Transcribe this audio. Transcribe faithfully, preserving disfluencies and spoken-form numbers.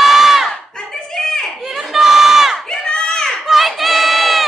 반드시 이룬다! 이룬다! 화이팅!